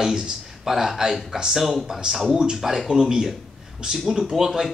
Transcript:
Países, para a educação, para a saúde, para a economia. O segundo ponto, a